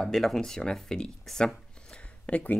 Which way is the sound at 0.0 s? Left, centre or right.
Centre.